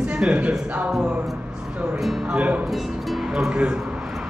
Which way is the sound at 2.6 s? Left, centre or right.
Centre.